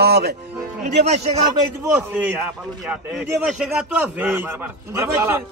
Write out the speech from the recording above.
Velho. Um dia vai chegar a vez de vocês. Um dia vai chegar a tua vez. Um dia vai chegar.